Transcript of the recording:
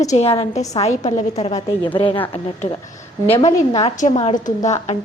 చేయాలంటే సాయి పల్లవి తర్వాతే ఎవరైనా అన్నట్టుగా నెమలి నాట్యం ఆడుతుందా అంటే.